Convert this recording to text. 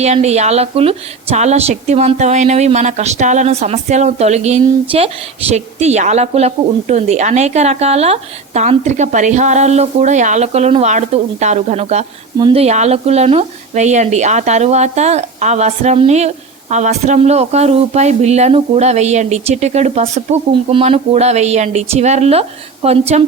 వేయండి. యాలకులు చాలా శక్తివంతమైనవి. మన కష్టాలను, సమస్యలను తొలగించే శక్తి యాలకులకు ఉంటుంది. అనేక రకాల తాంత్రిక పరిహారాల్లో కూడా యాలకులను వాడుతూ ఉంటారు. కనుక ముందు యాలకులను వేయండి. ఆ తరువాత ఆ వస్త్రంలో ఒక రూపాయి బిళ్ళను కూడా వేయండి. చిటికెడు పసుపు కుంకుమను కూడా వేయండి. చివరిలో కొంచెం.